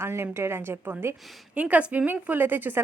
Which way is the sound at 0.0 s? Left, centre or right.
Right.